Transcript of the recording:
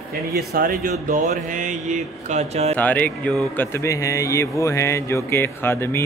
यानी ये सारे जो दौर हैं ये काचा सारे जो कतबे हैं ये वो हैं जो कि खादमी।